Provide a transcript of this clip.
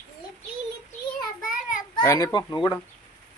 లిపి లిపి rubber rubber. పో నువ్వు కూడా.